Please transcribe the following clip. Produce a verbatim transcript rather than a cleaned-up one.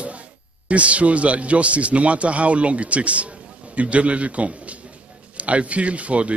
This shows that justice, no matter how long it takes, it definitely come. I feel for the